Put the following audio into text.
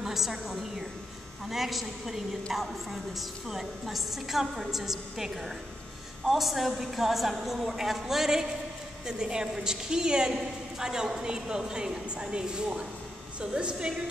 My circle here. I'm actually putting it out in front of this foot. My circumference is bigger. Also, because I'm a little more athletic than the average kid, I don't need both hands. I need one. So this finger